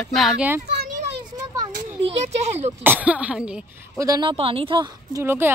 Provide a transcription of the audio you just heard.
में आ गए हैं। पानी इसमें पानी। हाँ जी, उधर ना पानी था जो लोग।